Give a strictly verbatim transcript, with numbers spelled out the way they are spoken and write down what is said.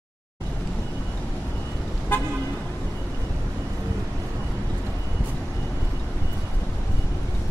(no speech)